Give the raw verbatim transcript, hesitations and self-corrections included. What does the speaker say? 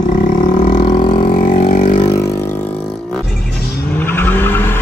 (no speech)